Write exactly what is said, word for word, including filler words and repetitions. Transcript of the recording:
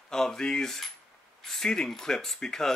of these seating clips because